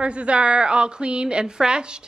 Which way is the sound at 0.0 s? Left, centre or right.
Right.